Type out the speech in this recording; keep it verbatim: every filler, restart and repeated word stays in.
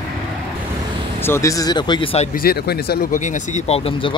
So this is it, ꯑꯩꯈꯣꯏꯒꯤ side visit ꯑꯩꯈꯣꯏꯅ ꯆꯠꯂꯨꯕꯒꯤ ꯉꯁꯤꯒꯤ ꯄꯥꯎꯗꯝꯖꯕ।